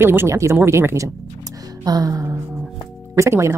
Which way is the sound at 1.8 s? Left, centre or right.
Right.